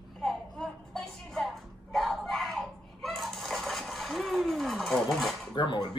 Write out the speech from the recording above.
Okay, I'm gonna push you down. No way! Oh, my grandma would be.